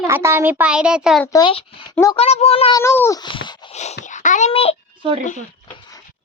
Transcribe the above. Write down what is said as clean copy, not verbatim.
आता आम्ही पायऱ्या चढतोय. नको ना फोन आणू. अरे मी सोड रे, सोड.